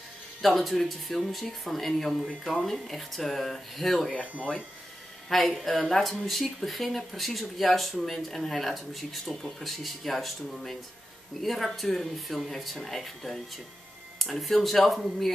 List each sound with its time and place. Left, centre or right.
0.4 s speech: centre
4.1 s speech: left
5.3 s speech: centre